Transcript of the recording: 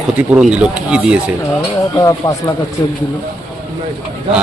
ক্ষতিপূরণ দিল, কি কি দিয়েছে? একটা 5 লাখের চেক দিল।